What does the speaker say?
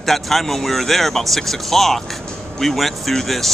At that time when we were there, about 6 o'clock, we went through this